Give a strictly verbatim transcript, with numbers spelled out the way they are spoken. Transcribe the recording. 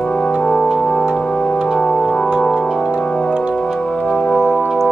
(no speech)